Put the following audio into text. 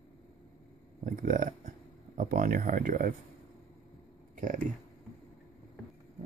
Like that, up on your hard drive caddy.